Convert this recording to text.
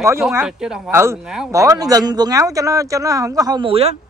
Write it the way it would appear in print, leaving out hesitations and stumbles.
Bỏ vô quần áo. Chứ đâu phải quần áo. Bỏ nó gần quần áo cho nó không có hôi mùi á.